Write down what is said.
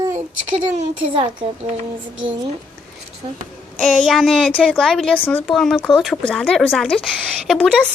Çıkarın, tez ayakkabılarınızı giyin. Lütfen. Yani çocuklar biliyorsunuz bu anaokulu çok güzeldir, özeldir. Burada.